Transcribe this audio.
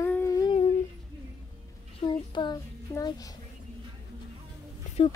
Super nice. Super.